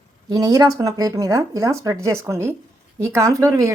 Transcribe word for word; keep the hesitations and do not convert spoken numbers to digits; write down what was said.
ఈ నెయ్యి రాసుకున్న ప్లేట్ మీద ఇలా స్ప్రెడ్ చేసుకోండి. ఈ కార్న్ఫ్లోర్.